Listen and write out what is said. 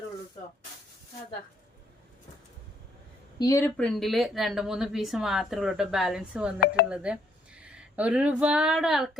ഉള്ളൂ കേട്ടോ. അതാ ഈ ഒരു പ്രിന്റില് 2-3 പീസ് മാത്രമേ ഉള്ളൂ കേട്ടോ ബാലൻസ് വന്നിട്ടുള്ളത്. ഒരുപാട് ആൾക്കാർ.